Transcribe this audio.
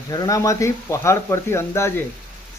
ઝરણામાંથી પહાડ પરથી અંદાજે